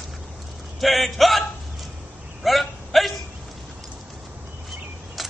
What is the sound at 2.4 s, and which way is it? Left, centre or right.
Hiccup, centre.